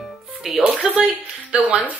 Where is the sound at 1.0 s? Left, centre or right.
Right.